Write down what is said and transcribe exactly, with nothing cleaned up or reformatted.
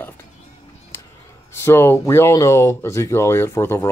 So we all know Ezekiel Elliott, fourth overall.